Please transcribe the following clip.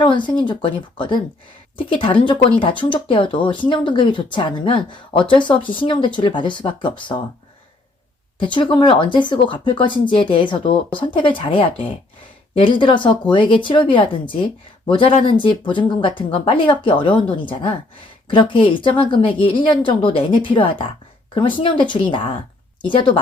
승인 조건이 붙거든. 특히 다른 조건이 다 충족되어도 신용등급이 좋지 않으면 어쩔 수 없이 신용대출을 받을 수밖에 없어. 대출금을 언제 쓰고 갚을 것인지에 대해서도 선택을 잘해야 돼. 예를 들어서 고액의 치료비라든지 모자라는 집 보증금 같은 건 빨리 갚기 어려운 돈이잖아. 그렇게 일정한 금액이 1년 정도 내내 필요하다. 그러면 신용대출이 나아. 이자도